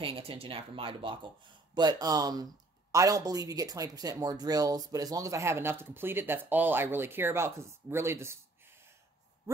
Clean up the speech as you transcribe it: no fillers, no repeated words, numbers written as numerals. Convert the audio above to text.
Paying attention after my debacle. But I don't believe you get 20% more drills, but as long as I have enough to complete it, that's all I really care about, because really